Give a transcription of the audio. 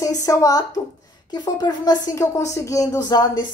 Essential Ato, que foi o perfume assim que eu consegui ainda usar nesse